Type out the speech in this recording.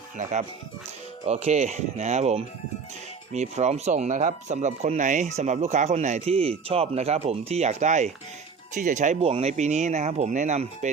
นะครับ โอเคนะครับผม มีพร้อมส่งนะครับสำหรับคนไหนสำหรับลูกค้าคนไหนที่ชอบนะครับผมที่อยากได้ที่จะใช้บ่วงในปีนี้นะครับผมแนะนำเป็น